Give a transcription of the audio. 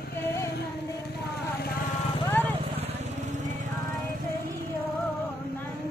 के नंद लाला, बरसाने में आए जइयो।